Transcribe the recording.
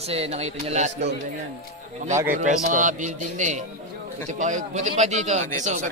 Kasi nakita niyo lahat ng ganyan. Kami Bagay, presko. puro mga building na eh. Buti pa dito. Busog.